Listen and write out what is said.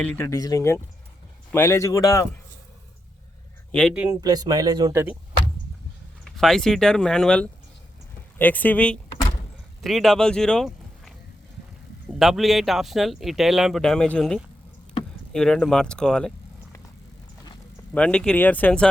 Litre diesel engine, mileage కూడా 18+ mileage ఉంటుంది. 5 seater manual XUV 300 W8 optional. ఈ tile lamp damage ఉంది, ఇవి రెండు మార్చుకోవాలి. బండికి రియర్ సెన్సార్.